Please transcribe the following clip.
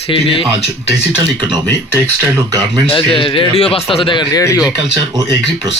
আজ digital economy, textile ও garments, এই যে রেডিও বাজতাছে দেখেন, রেডিও। এগ্রিকালচার ও এগ্রি।